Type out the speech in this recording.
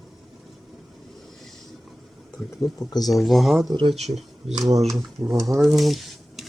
Так, ну показав вага, до речі, зважу. Вага його.